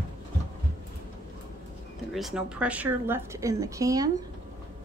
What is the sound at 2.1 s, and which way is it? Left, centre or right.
A woman's voice, centre.